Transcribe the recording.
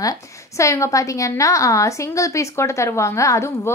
So இவங்க பார்த்தீங்கன்னா single piece கூட தருவாங்க. அதுவும்.